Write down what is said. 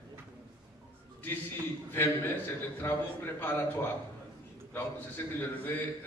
D'ici 20 mai, c'est les travaux préparatoires. Donc c'est ce que je vais.